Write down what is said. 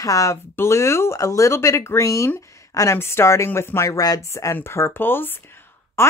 Have blue, a little bit of green, and I'm starting with my reds and purples.